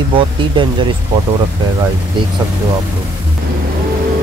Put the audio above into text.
बहुत ही danger spot हो रखा है गाइस, देख सकते हो आप लोग।